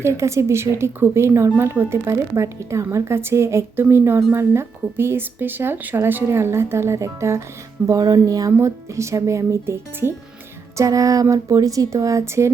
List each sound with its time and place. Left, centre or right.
0.0 s speech: right
8.6 s speech: right
10.8 s speech: right